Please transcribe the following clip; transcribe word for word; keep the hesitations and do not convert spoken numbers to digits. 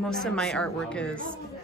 Most of my artwork is